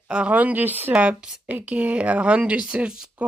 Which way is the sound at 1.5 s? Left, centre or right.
Right.